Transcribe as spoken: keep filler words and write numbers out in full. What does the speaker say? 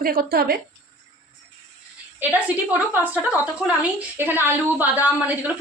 করতে হবে। এটা সিটি পড়ুক পাঁচ ছটা, ততক্ষণ আমি এখানে আলু, বাদাম, মানে যেগুলো।